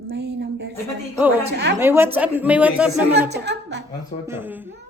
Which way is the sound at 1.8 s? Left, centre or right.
Centre.